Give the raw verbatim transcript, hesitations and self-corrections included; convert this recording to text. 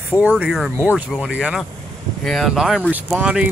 Ford here in Mooresville, Indiana, and I'm responding.